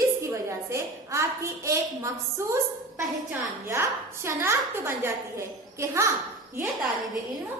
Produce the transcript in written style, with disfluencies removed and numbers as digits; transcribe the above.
जिसकी वजह से आपकी एक मखसूस पहचान या शनाख्त बन जाती है कि हाँ, ये तालिब इल्म।